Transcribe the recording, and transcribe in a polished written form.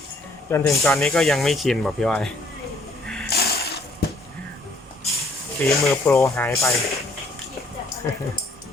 จนถึงตอนนี้ก็ยังไม่ชินบอกพี่อ้อย ฝีมือโปรหายไป